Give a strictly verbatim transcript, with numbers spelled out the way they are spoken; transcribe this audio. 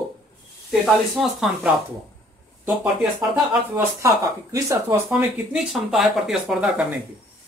तैतालीसवां स्थान प्राप्त हुआ। तो प्रतिस्पर्धा अर्थव्यवस्था का, किस अर्थव्यवस्था में कितनी क्षमता है प्रतिस्पर्धा करने की।